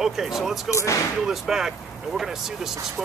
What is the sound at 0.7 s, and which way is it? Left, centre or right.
Speech, left.